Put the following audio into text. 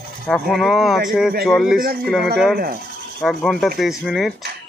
এখনও আছে 44 কিলোমিটার, 1 ঘন্টা 23 মিনিট।